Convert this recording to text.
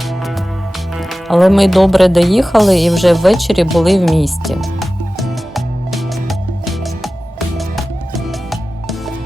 Але ми добре доїхали і вже ввечері були в місті.